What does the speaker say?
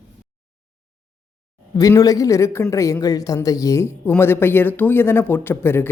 விண்ணுலகில் இருக்கின்ற எங்கள் தந்தையே, உமது பெயர் தூயதென போற்றப் பெறுக.